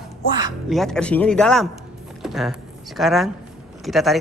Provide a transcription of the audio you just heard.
Wah, lihat RC-nya di dalam. Nah, sekarang kita tarik.